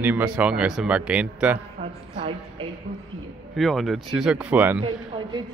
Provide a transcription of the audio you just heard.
Nicht mehr sagen, also Magenta. Ja, und jetzt ist er gefahren.